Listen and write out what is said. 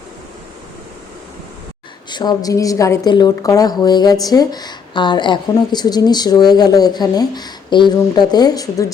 সব জিনিস গাড়িতে লোড করা হয়ে গেছে, আর এখনও কিছু জিনিস রয়ে গেল এখানে এই রুমটাতে শুধু।